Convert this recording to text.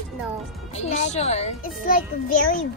No. Are you sure? It's like very